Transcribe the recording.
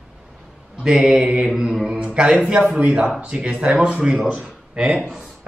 De cadencia fluida, así que estaremos fluidos, ¿eh?